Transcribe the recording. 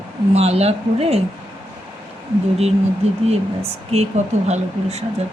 মালা করে দড়ির মধ্যে দিয়ে ব্যাস, কে কত ভালো করে সাজাতে।